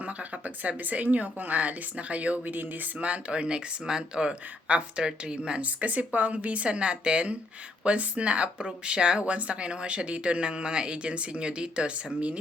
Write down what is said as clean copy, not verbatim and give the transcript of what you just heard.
Makakapagsabi sa inyo kung aalis na kayo within this month or next month or after 3 months. Kasi po ang visa natin, once na approve siya, once na kinuha siya dito ng mga agency nyo dito sa